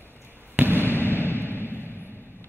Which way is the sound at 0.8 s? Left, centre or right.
Left.